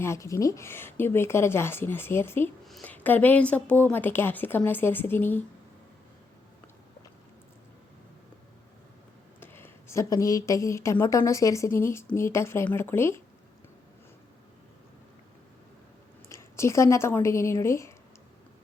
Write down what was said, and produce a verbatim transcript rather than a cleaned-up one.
ಹಾಕಿದ್ದೀನಿ. ನೀವು ಬೇಕಾದ್ರೆ ಜಾಸ್ತಿನ ಸೇರಿಸಿ. ಕರಿಬೇವಿನ ಸೊಪ್ಪು ಮತ್ತು ಕ್ಯಾಪ್ಸಿಕಮ್ನ ಸೇರಿಸಿದ್ದೀನಿ. ಸ್ವಲ್ಪ ನೀಟಾಗಿ ಟೊಮೊಟೊನೂ ಸೇರಿಸಿದ್ದೀನಿ. ನೀಟಾಗಿ ಫ್ರೈ ಮಾಡ್ಕೊಳ್ಳಿ. ಚಿಕನ್ನ ತೊಗೊಂಡಿದ್ದೀನಿ ನೋಡಿ.